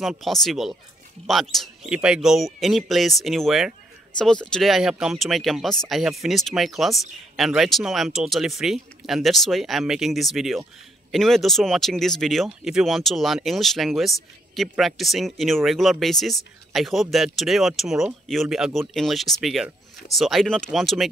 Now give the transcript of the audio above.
Not possible. But if I go any place, anywhere, suppose today I have come to my campus, I have finished my class, and right now I am totally free, and that's why I am making this video. Anyway, those who are watching this video, if you want to learn English language, keep practicing in your regular basis. I hope that today or tomorrow you will be a good English speaker. So I do not want to make